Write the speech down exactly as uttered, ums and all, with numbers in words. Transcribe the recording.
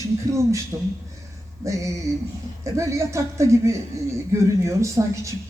Kırılmıştım. Ee, böyle yatakta gibi e, görünüyoruz. Sanki çıplak.